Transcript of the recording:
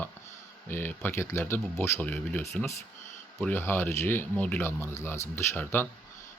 Paketlerde bu boş oluyor biliyorsunuz. Buraya harici modül almanız lazım dışarıdan.